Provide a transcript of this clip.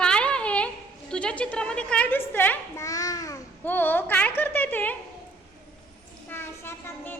काय आहे तुझ्या चित्रामध्ये? काय दिसतंय? हो, काय करताय ते? मासा.